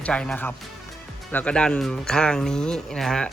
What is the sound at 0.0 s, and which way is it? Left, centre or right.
Speech, centre.